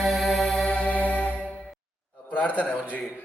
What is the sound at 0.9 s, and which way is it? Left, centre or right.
Music, left.